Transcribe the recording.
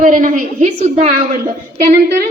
आहे हे सुद्धा आवडलं. त्यानंतर.